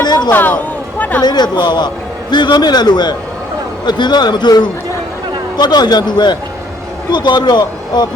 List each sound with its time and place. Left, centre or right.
0.0 s speech: left
0.3 s a woman's voice: left
1.2 s a man's voice: left